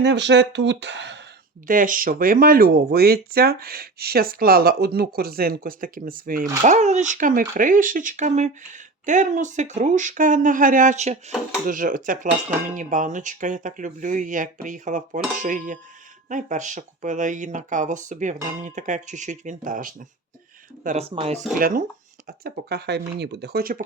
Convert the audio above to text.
Мене вже тут дещо вимальовується. Ще склала одну корзинку з такими своїми баночками, кришечками, термоси, кружка на гаряче. Дуже оця класна мені баночка. Я так люблю її, як приїхала в Польщу її. Найперше купила її на каву собі, вона мені така, як чуть-чуть вінтажна. Зараз маю скляну, а це поки хай мені буде. Хочу.